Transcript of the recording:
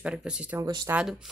Espero que vocês tenham gostado.